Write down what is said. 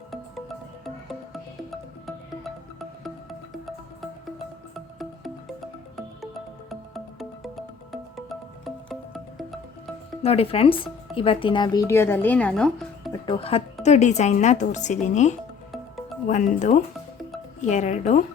ನೋಡಿ ಫ್ರೆಂಡ್ಸ್, ಇವತ್ತಿನ ವಿಡಿಯೋದಲ್ಲಿ ನಾನು ಒಟ್ಟು 10 ಡಿಸೈನ್ನ ತೋರಿಸಿದ್ದೀನಿ. 1, 2.